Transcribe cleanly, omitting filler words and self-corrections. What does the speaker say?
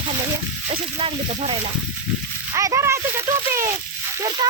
खाल्लं हे तसेच लागले तर भरायला. आय धराय तुझ्या टोपी. फिरता.